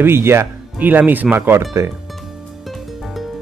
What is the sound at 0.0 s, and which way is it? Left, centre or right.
Speech, right.